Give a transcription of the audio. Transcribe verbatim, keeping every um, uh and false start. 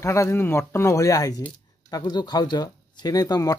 ପଠାଟା ଯେମିତି ମଟନ ଭଳିଆ ହେଇଛି, ତାକୁ ଯେଉଁ ଖାଉଛ, ସେଇ ନାଇଁ ତମ।